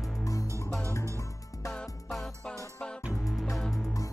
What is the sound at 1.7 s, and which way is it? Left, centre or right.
Music, centre.